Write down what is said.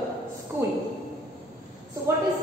school. So what is